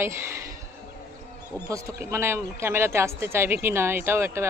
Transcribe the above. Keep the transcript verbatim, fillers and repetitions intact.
অভ্যস্ত, মানে ক্যামেরাতে আসতে চাইবে কি না, এটাও একটা।